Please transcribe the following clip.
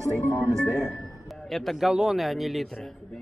Это галлоны, а не литры.